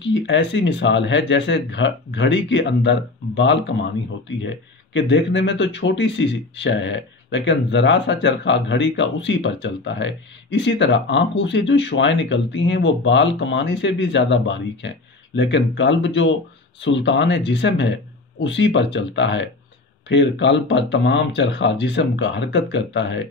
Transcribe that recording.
की ऐसी मिसाल है जैसे घड़ी के अंदर बाल कमानी होती है कि देखने में तो छोटी सी शय है, लेकिन ज़रा सा चरखा घड़ी का उसी पर चलता है। इसी तरह आंखों से जो शुआएं निकलती हैं वो बाल कमानी से भी ज़्यादा बारीक हैं, लेकिन कल्ब जो सुल्तान जिस्म है उसी पर चलता है। फिर कल्ब पर तमाम चरखा जिस्म का हरकत करता है।